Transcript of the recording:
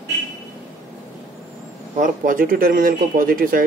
और positive terminal को positive side.